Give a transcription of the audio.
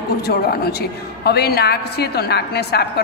જોડવાનું છે. હવે નાક છે તો નાકને સાફ.